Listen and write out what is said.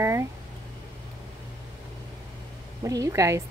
What do you guys